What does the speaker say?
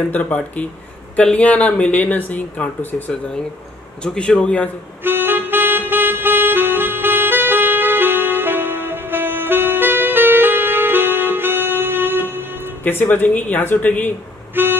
अंतर पाठ की, कलियां ना मिले ना सही कांटों से सजाएंगे, जो कि शुरू होगी यहाँ से। कैसे बजेंगी? यहाँ से उठेगी।